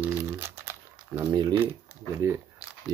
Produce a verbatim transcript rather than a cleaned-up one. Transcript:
enam mili. Jadi.